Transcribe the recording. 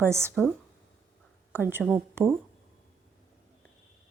పసుపు, కొంచెం ఉప్పు.